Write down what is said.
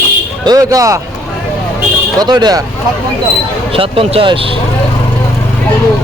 ও কা, কত এটা? 750।